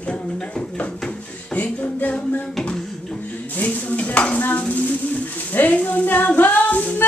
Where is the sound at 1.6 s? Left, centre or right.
Left.